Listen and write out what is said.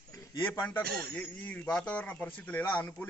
ఏ పంటకు ఈ వాతావరణ పరిస్థితులు ఎలా అనుకూలి.